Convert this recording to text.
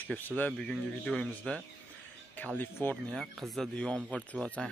Kelibsizlar. Bugungi videomizda Kaliforniya qizil yomg'ir chuvalchang.